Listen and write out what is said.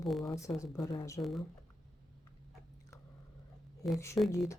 Була ця збережена. Якщо дітки